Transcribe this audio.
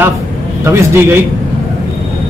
दबिश दी गई।